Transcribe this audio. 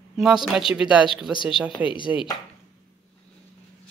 Mostra uma atividade que você já fez aí.